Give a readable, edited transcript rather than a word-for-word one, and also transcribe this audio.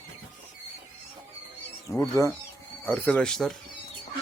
Burada arkadaşlar.